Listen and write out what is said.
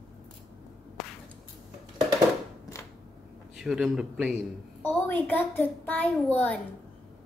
Show them the plane. Oh, we got to Taiwan.